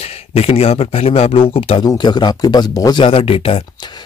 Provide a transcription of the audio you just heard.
लेकिन यहाँ पर पहले मैं आप लोगों को बता दूं कि अगर आपके पास बहुत ज़्यादा डेटा है।